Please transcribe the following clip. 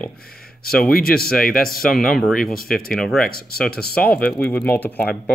So we just say that's some number equals 15 over x. So to solve it, we would multiply